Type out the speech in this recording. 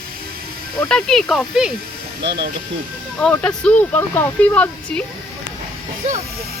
ওটা কি কফি? না না, ওটা স্যুপ। ও, ওটা স্যুপ, আমি কফি ভাবছি।